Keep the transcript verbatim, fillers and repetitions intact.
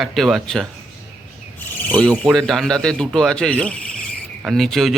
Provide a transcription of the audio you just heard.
চারটে বাচ্চা, ওই ওপরের ডান্ডাতে দুটো আছে এই যে, আর নিচে ওই যে।